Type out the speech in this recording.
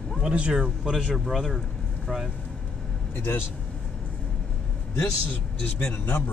What does your brother drive? It doesn't. This has just been a number.